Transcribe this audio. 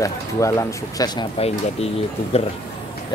Jualan sukses ngapain jadi YouTuber.